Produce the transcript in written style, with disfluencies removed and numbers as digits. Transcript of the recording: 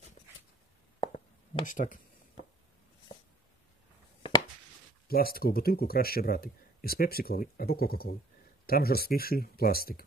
Ось так. Пластикову бутилку краще брати із пепсі-коли або кока-коли. Там жорсткіший пластик.